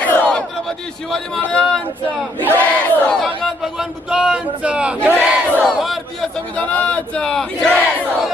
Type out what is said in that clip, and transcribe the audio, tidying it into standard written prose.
छत्रपती शिवाजी महाराजांचा, तथागत भगवान बुद्धांचा, भारतीय संविधानाचा.